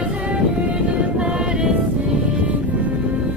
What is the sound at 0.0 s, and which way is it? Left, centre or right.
Music, right.